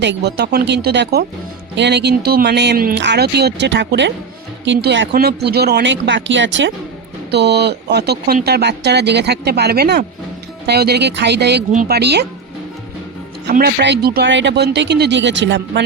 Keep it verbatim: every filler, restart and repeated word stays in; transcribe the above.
দেখবো। তখন কিন্তু দেখো এখানে কিন্তু মানে আরতি হচ্ছে ঠাকুরের, কিন্তু এখনও পুজোর অনেক বাকি আছে। তো অতক্ষণ তার বাচ্চারা জেগে থাকতে পারবে না, তাই ওদেরকে খাই দাইয়ে ঘুম পাড়িয়ে আমরা প্রায় দুটো আড়াইটা পর্যন্তই কিন্তু জেগেছিলাম। মানে।